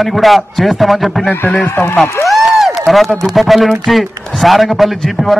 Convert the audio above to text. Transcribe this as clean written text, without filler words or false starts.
కూడా చేస్తామని చెప్పి నేను తెలియజేస్తా ఉన్నా. తర్వాత దుబ్బపల్లి నుంచి సారంగపల్లి జీపీ వరకు.